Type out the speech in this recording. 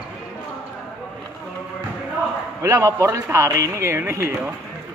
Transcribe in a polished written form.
Wala, maporol tari ni kayo na iyo.